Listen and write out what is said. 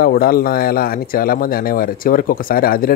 ఉడాల్ నాయాలా అని చాలామంది అనేవారు. చివరికి ఒకసారి ఆదిరెడ్డి.